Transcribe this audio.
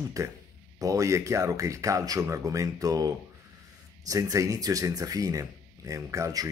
Poi è chiaro che il calcio è un argomento senza inizio e senza fine, è un calcio.